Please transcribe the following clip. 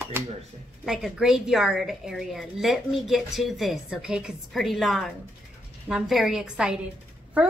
Like a graveyard area. Let me get to this, okay? Because it's pretty long. And I'm very excited.